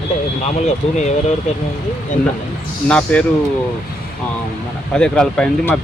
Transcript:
అంటే మామూలుగా భూమి ఎవరెవరి పేరు మీద ఉంది, ఎంత ఉంది? నా పేరు మన 10 ఎకరాల పైన ఉంది. మా.